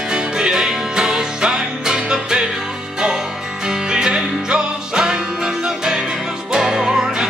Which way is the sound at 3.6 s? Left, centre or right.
Centre.